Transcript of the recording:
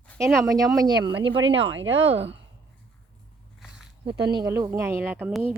เห็นว่ามันยอมมาแย่มอันนี้บ่ได้หน่อยเด้อ คือต้นนี้ก็ลูกใหญ่แล้วก็มี